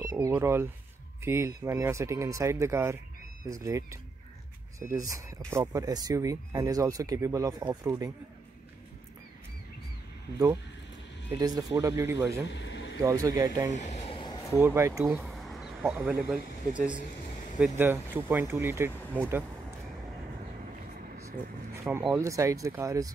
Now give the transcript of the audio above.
Overall feel when you are sitting inside the car is great. So it is a proper SUV and is also capable of off-roading. Though it is the 4WD version, you also get an 4x2 available, which is with the 2.2 liter motor. So from all the sides the car is